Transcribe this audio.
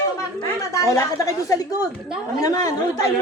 O, lakad na kayo doon sa likod. Kami naman. O, tayo.